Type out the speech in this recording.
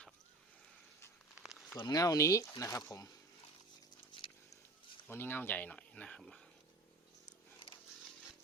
ส่วนเง่านี้นะครับผม วันนี้เง่าใหญ่หน่อยนะครับ